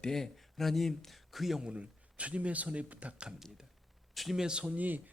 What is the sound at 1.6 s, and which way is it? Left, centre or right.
A man's voice, right.